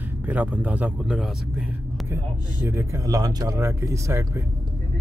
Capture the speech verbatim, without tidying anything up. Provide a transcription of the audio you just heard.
फिर आप अंदाज़ा खुद लगा सकते हैं। ये देखें, ऐलान चल रहा है कि इस साइड पे।